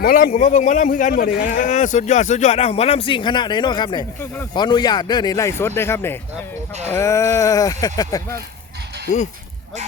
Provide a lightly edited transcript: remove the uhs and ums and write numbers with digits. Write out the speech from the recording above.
หมอลำก็มาเบิ่งหมอลำคือกันหมดเลยนะสุดยอดสุดยอดเอ้าหมอลำซิ่งคณะใดเนาะครับเนี่ยขออนุญาตเด้อนี่ไล่สดเด้อครับเนี่ย เออ อืม